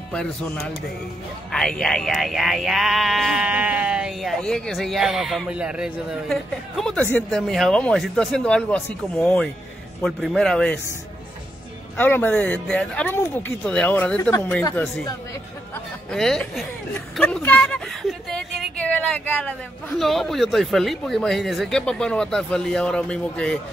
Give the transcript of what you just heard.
Personal de ella. Ay, ay, ay, ay, ay. Ahí es que se llama Familia Recio de verdad. ¿Cómo te sientes, mija? Vamos a ver si estás haciendo algo así como hoy, por primera vez. Háblame un poquito de ahora, de este momento así. ¿Eh? ¿Cómo? Cara, ustedes tienen que ver la cara de papá. No, pues yo estoy feliz, porque imagínense, ¿qué papá no va a estar feliz ahora mismo que